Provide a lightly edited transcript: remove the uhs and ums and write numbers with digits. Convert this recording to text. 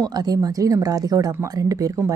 அதே மாதிரி நம்ம ராதிகாவோட அம்மா ரெண்டு பேருக்கும்.